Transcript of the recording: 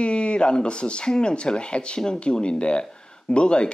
라는 것은 생명체를 해치는 기운인데 뭐가.